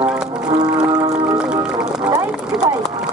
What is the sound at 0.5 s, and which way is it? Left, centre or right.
Music, centre.